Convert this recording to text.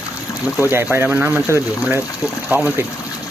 มันตัวใหญ่ไปแล้วมันน้ำมันตื้นอยู่มันเลยท้องมันติด